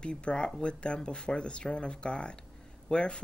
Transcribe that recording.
Be brought with them before the throne of God. Wherefore